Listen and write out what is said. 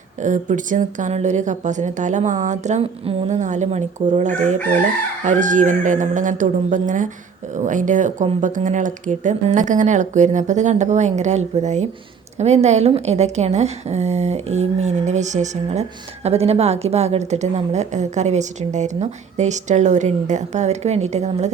പിടിച്ച് നിൽക്കാനുള്ളൊരു കപ്പാസിറ്റി. തല മാത്രം 3-4 മണിക്കൂറോളം അതേപോലെ ആ ഒരു ജീവനുണ്ടായിരുന്നു. നമ്മളിങ്ങനെ തൊടുമ്പോൾ ഇങ്ങനെ അതിന്റെ കൊമ്പൊക്കെ ഇങ്ങനെ ഇളക്കിയിട്ട് കണ്ണൊക്കെ ഇങ്ങനെ ഇളക്കുമായിരുന്നു. അപ്പോൾ അത് കണ്ടപ്പോൾ ഭയങ്കര അത്ഭുതമായി. അപ്പോൾ എന്തായാലും ഇതൊക്കെയാണ് ഈ മീനിന്റെ വിശേഷങ്ങൾ. അപ്പോൾ ഇതിന്റെ ബാക്കി ഭാഗം എടുത്തിട്ട് നമ്മൾ കറി വെച്ചിട്ടുണ്ടായിരുന്നു. ഇത് ഇഷ്ടമുള്ളവരുണ്ട്, അപ്പോൾ അവർക്ക് വേണ്ടിയിട്ടൊക്കെ നമ്മൾ.